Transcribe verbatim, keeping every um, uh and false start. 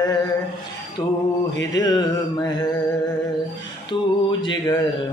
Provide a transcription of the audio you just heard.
तू ही दिल में है, तू जिगर।